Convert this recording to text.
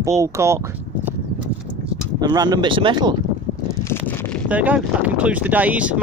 Ballcock and random bits of metal. There you go, that concludes the day's